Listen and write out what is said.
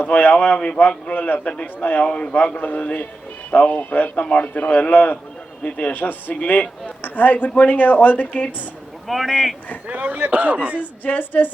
ಅಥವಾ ಯಾವ ಯಾವ ವಿಭಾಗಗಳಲ್ಲಿ, ಅಥ್ಲೆಟಿಕ್ಸ್ನ ಯಾವ ವಿಭಾಗಗಳಲ್ಲಿ ತಾವು ಪ್ರಯತ್ನ ಮಾಡ್ತಿರೋ ಎಲ್ಲ ರೀತಿಯ ಯಶಸ್ಸು ಸಿಗಲಿ. Hi, good morning, all the kids. Good morning. So this is just a